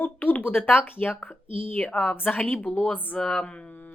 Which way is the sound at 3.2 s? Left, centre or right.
Centre.